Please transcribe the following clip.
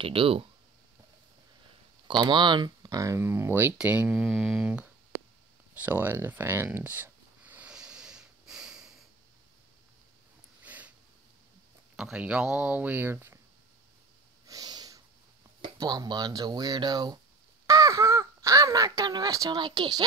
To do. Come on, I'm waiting. So are the fans. Okay, y'all weird. Bonbon's a weirdo. Uh-huh, I'm not gonna wrestle like this.